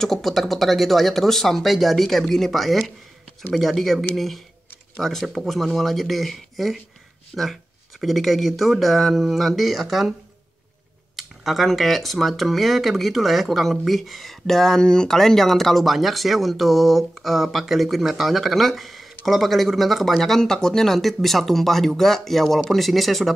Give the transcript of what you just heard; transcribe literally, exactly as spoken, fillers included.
Cukup putar-putar gitu aja terus sampai jadi kayak begini Pak ya. Sampai jadi kayak begini. Ntar saya fokus manual aja deh ya. Nah, sampai jadi kayak gitu, dan nanti akan akan kayak semacam ya kayak begitulah ya kurang lebih. Dan kalian jangan terlalu banyak sih ya untuk uh, pakai liquid metalnya, karena kalau pakai liquid metal kebanyakan takutnya nanti bisa tumpah juga ya. Walaupun di sini saya sudah